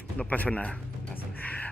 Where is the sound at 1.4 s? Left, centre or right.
Left.